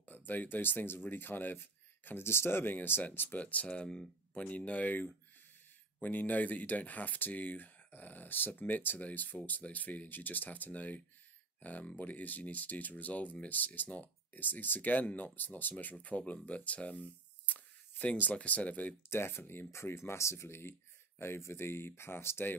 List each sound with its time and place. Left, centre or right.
0.0 s speech: left
19.0 s speech: left